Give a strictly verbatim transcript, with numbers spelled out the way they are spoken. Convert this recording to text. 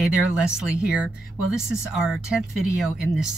Hey there, Leslie here. Well, this is our tenth video in this